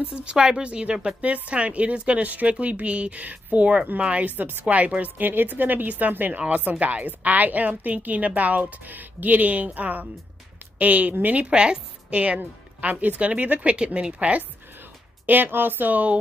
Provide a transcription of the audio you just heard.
Subscribers either, but this time it is going to strictly be for my subscribers, and it's going to be something awesome, guys. I am thinking about getting a Minipress, and it's going to be the Cricut Minipress, and also